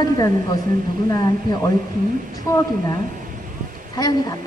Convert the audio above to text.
이라는 것은 누구나한테 얽힌 추억이나 사연이.